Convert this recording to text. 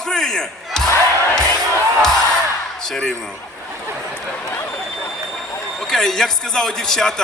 Україні! Чарівно. Окей, як сказали дівчата.